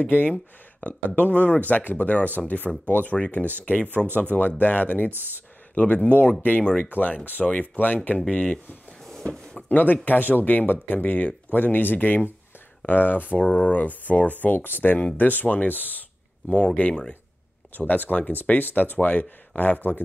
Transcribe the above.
Game. I don't remember exactly, but there are some different pods where you can escape from something like that, and it's a little bit more gamery Clank. So if Clank can be not a casual game, but can be quite an easy game for folks, then this one is more gamery. So that's Clank in Space. That's why I have Clank in